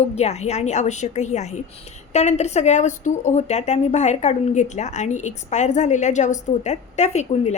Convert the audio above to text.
योग्य आहे आणि आवश्यकही आहे. त्यानंतर सगळ्या वस्तू होत्या त्या मी बाहेर काढून घेतल्या आणि एक्सपायर झालेल्या ज्या वस्तू होत्या त्या फेकून दिल्या.